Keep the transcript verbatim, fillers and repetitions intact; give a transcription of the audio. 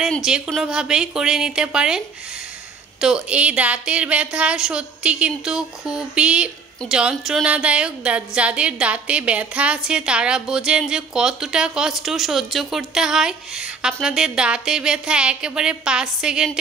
যে কোনোভাবেই করে নিতে পারেন। তো এই দাঁতের ব্যথা সত্যি কিন্তু খুবই যন্ত্রণাদায়ক। যাদের দাঁতে ব্যথা আছে তারা বোঝেন যে কতটা কষ্ট সহ্য করতে হয়। আপনাদের দাঁতের ব্যথা একেবারে পাঁচ সেকেন্ডে।